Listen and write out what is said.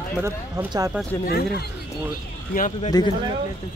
मतलब हम 4-5 जने देख रहे हो, और यहाँ पे बैठे देख रहे हो।